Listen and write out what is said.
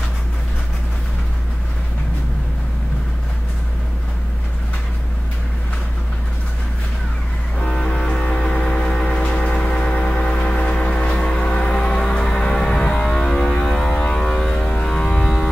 (no speech)